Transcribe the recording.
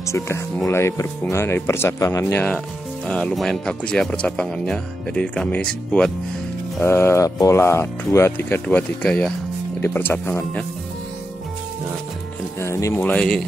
Sudah mulai berbunga, dari percabangannya lumayan bagus ya percabangannya. Jadi kami buat pola 2323 ya, jadi percabangannya. Nah, ini mulai